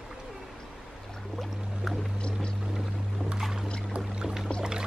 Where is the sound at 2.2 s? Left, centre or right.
Left.